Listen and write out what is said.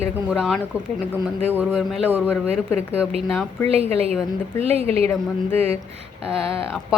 இருக்கும் ஒரு ஆணுக்கும் பெண்ணுக்கும் வந்து ஒருவர் மேலே ஒருவர் வெறுப்பு இருக்குது அப்படின்னா, பிள்ளைகளிடம் வந்து அப்பா.